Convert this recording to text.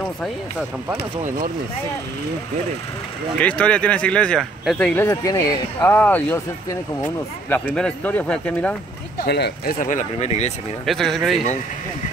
Ahí, esas campanas son enormes. Sí. Mire. ¿Qué historia tiene esa iglesia? Esta iglesia tiene, Dios, tiene como unos... La primera historia fue aquí, mira. Esa fue la primera iglesia, mira. ¿Esta que se mira ahí? Simón.